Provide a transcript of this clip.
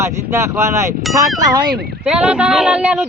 ભાજી જ નાખવાના. ખાટલા હોય ને. પેલા તારા લાલ્યાનું.